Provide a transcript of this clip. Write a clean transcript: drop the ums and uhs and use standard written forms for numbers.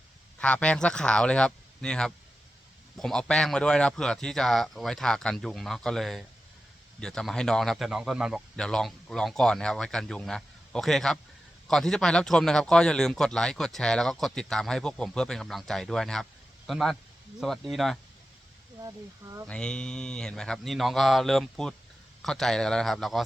ทาแป้งซะขาวเลยครับ นี่ครับ ผมเอาแป้งมาด้วยนะเผื่อที่จะไว้ทากันยุงเนาะก็เลย เดี๋ยวจะมาให้น้องนะครับ แต่น้องต้นมันบอกเดี๋ยวลองก่อนนะครับ ไว้กันยุงนะโอเคครับ ก่อนที่จะไปรับชมนะครับ ก็อย่าลืมกดไลค์กดแชร์แล้วก็กดติดตามให้พวกผมเพื่อเป็นกำลังใจด้วยนะครับ ต้นมันสวัสดีหน่อย สวัสดีครับ นี่เห็นไหมครับ นี่น้องก็เริ่มพูดเข้าใจแล้วนะครับแล้วก็